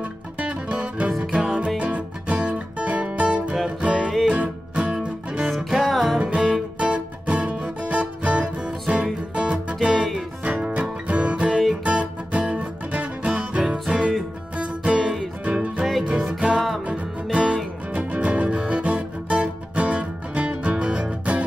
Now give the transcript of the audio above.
Is coming. The plague is coming. 2 days, the plague. The 2 days, the plague is coming.